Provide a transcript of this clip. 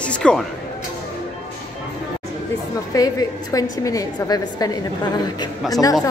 Corner. This is my favourite 20 minutes I've ever spent in a park. That's a